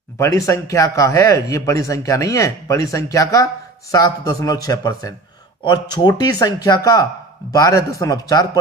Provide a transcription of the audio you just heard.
बड़ी संख्या का है, ये बड़ी संख्या नहीं है, बड़ी संख्या का 7.6% और छोटी संख्या का 12.4।